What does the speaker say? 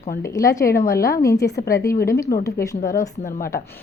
ఇలా చేయడం వల్ల నేను చేసే ప్రతి వీడియో మీకు నోటిఫికేషన్ ద్వారా వస్తుందన్నమాట.